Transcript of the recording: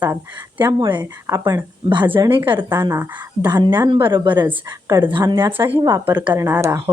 त्यामुळे आपण भाजणी करताना धान्यांबरोबरच कडधान्याचाही वापर करणार आहोत.